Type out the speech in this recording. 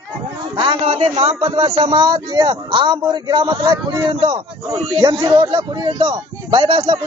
நாங்க வந்து 40 வருஷமா ஆம்பூர் கிராமத்துல குடியிருந்தோம். எம்சி ரோட்ல குடியிருந்தோம், பைபாஸ்ல.